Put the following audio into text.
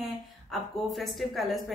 आपको festive colours.